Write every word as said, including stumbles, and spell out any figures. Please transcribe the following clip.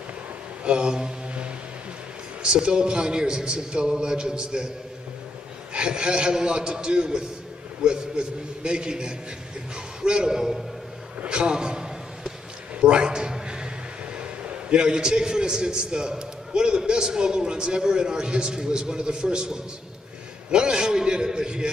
Um, some fellow pioneers and some fellow legends that ha- had a lot to do with, with, with making that incredible comet bright. You know, you take, for instance, the one of the best mogul runs ever in our history was one of the first ones. And I don't know how he did it, but he